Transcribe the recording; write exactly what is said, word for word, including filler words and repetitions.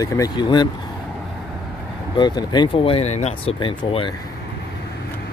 They can make you limp, both in a painful way and a not so painful way.